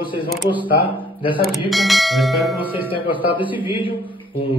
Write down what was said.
Vocês vão gostar dessa dica. Eu espero que vocês tenham gostado desse vídeo. Um